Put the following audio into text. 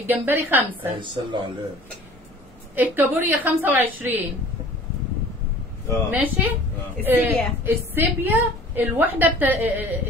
الجمبري 5. هيصلوا عليه. الكابوريا 25. ماشي. السيبيا. السيبيا الواحدة.